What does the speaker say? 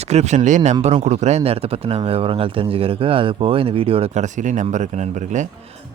டிஸ்கிரிப்ஷன்லேயே நம்பரும் கொடுக்குறேன், இந்த இடத்த பற்றின விவரங்கள் தெரிஞ்சுக்கிறதுக்கு. அது போக இந்த வீடியோட கடைசியிலேயே நம்பர் இருக்குது நண்பர்களே.